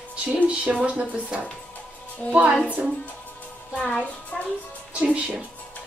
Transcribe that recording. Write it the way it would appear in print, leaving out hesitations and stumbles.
Чим ще можна писати? Пальцем. Пальцем. Чим ще?